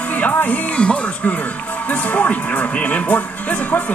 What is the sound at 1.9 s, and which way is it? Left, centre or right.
A man's voice, left.